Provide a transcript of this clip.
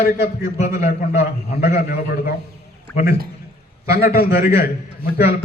కార్యకర్తకు ఇబ్బంది లేకుండా అండగా నిలబెడదాం. కొన్ని సంఘటనలు జరిగాయి. ముత్యాల.